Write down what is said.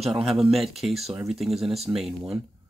I don't have a med case, so everything is in this main one.